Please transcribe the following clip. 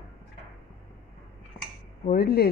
व्हडली.